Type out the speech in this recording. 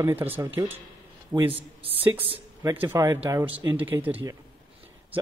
Alternator circuit with 6 rectifier diodes indicated here. The